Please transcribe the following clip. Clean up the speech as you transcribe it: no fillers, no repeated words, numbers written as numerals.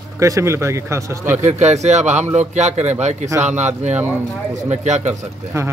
कैसे मिल पाएगी खाद सस्ती? आखिर कैसे, अब हम लोग क्या करें भाई, किसान आदमी हम उसमें क्या कर सकते हैं।